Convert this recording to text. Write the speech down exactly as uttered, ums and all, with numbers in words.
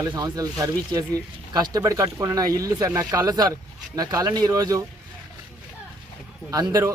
నాలుగు సంవత్సరాలు సర్వీస్ చేసి కష్టపడి కట్టుకున్న నా ఇల్లు సార్, నా కళ సార్. నా కళని ఈరోజు అందరూ.